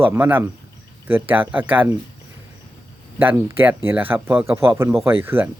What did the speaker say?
วมมานำเกิดจากอาการ ดันแก๊สนี่แหละครับเพราะกระเพาะเพิ่นบ่ค่อยเคลื่อน